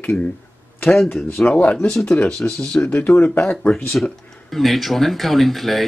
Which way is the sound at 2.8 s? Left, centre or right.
Left.